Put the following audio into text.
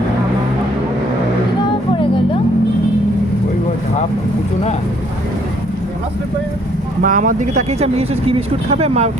কিভাবে পড়ে গেল? ওই ধাপ উঁচু না। মা আমার দিকে তাকিয়েছে, আমি জিজ্ঞেস করছি, কি বিস্কুট খাবে? মা।